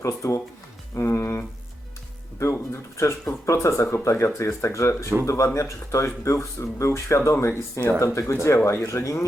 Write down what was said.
Prostu był, przecież w procesach o plagiaty jest tak, że się udowadnia, czy ktoś był świadomy istnienia tamtego dzieła. Jeżeli